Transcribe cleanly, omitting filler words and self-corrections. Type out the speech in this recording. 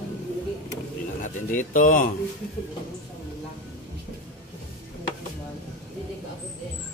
Tingnan natin dito.